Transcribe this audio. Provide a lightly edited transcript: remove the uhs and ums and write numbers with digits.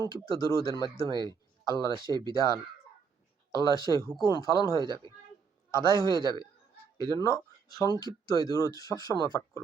সংক্ষিপ্ত দরুদের মাধ্যমে আল্লাহর সেই বিধান, আল্লাহর সেই হুকুম পালন হয়ে যাবে, আদায় হয়ে যাবে। এই জন্য সংক্ষিপ্ত এই দরুদ সবসময় পাঠ করব।